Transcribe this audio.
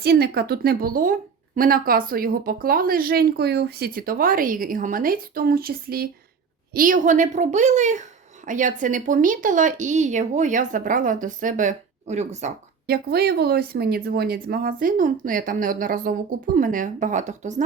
Цінника тут не було. Ми на касу його поклали з Женькою, всі ці товари, і гаманець в тому числі. І його не пробили, а я це не помітила, і його я забрала до себе у рюкзак. Як виявилось, мені дзвонять з магазину, ну я там неодноразово купую, мене багато хто знає.